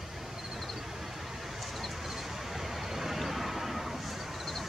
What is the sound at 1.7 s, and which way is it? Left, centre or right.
Vehicle, centre.